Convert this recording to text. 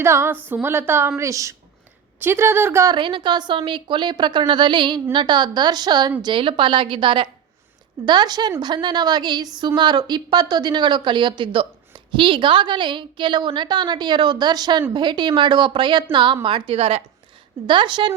ಸುಮಲತಾ ಅಂಬರೀಶ್. ಚಿತ್ರದುರ್ಗ ರೇಣುಕಾಸ್ವಾಮಿ ಕೊಲೆ ಪ್ರಕರಣದಲ್ಲಿ ನಟ ದರ್ಶನ್ ಜೈಲು ಪಾಲಾಗಿದ್ದಾರೆ. ದರ್ಶನ್ ಬಂಧನವಾಗಿ ಸುಮಾರು 20 ದಿನಗಳು ಕಳೆಯುತ್ತಿದ್ದು, ಈಗಾಗಲೇ ಕೆಲವು ನಟ ನಟಿಯರು ದರ್ಶನ್ ಭೇಟಿ ಮಾಡುವ ಪ್ರಯತ್ನ ಮಾಡ್ತಿದ್ದಾರೆ. ದರ್ಶನ್.